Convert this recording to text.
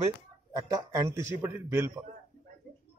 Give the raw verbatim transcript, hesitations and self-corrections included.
একটা anticipated bell পাবে।